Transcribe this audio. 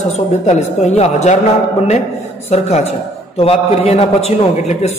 642. તો અહીંયા હજારના અંક બંને સરખા છે. તો વાત કરીએ એના પછીનો અંક એટલે કે